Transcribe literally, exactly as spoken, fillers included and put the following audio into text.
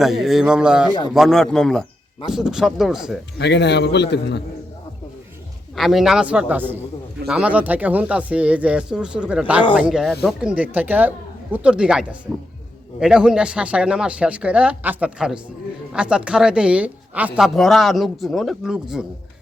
নাই, এই মামলা বানোয়াট মামলা। মাসুদ শব্দ উঠছে। আগে না আবার বলে না। আমি নামাজ পড়তাছি, নামাজ থেকে শুনতাছি এই যে চুর চুর করে ডাক ভাঙ্গে দক্ষিণ দিক থেকে উত্তর দিকে আইতাছে। এটা শুনে শেষ নামাজ শেষ করে আস্তাত খারইছি। আস্তাত খারই দেখি আস্তা ভরা লোকজন, অনেক লোকজন।